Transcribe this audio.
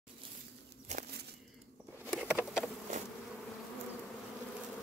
(no speech)